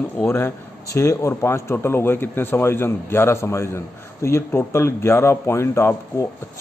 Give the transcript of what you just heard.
और हैं, 6 और 5 टोटल हो गए कितने समायोजन, 11 समायोजन। तो ये टोटल 11 पॉइंट आपको।